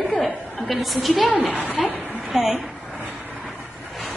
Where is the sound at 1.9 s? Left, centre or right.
Right.